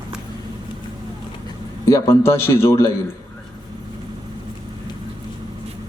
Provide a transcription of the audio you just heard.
या पंथाशी जोडल्या गेली.